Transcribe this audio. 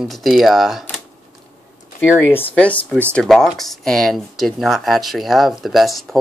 The Furious Fist booster box and did not actually have the best pull.